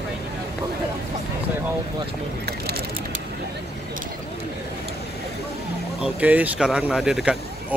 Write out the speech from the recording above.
Say how much money? Okey, sekarang ada dekat.